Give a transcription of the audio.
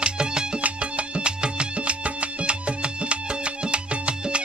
(no speech)